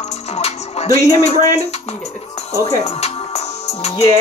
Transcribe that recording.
Do you hear me, Brandon? Yes. Okay. Yeah.